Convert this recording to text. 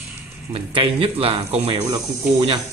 Mình cay nhất là con mèo là con cua nha.